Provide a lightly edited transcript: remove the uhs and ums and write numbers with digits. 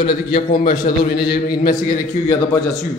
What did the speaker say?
Söyledik ya kombi aşağı doğru inmesi gerekiyor ya da bacası.